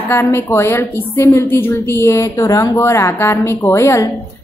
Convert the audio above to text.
आकार में कोयल किससे मिलती जुलती है? तो रंग और आकार में कोयल।